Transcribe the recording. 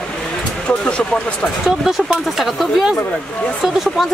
1450 টাকা। 1450 টাকা। তো ভিউয়ার্স, 1450।